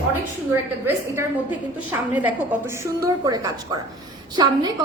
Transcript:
অনেক সুন্দর একটা ড্রেস। এটার মধ্যে কিন্তু সামনে দেখো কত সুন্দর করে কাজ করা, সামনে।